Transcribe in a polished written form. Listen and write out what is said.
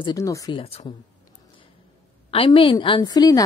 They do not feel at home. I mean, and feeling